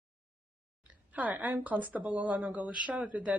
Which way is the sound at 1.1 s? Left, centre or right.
Right.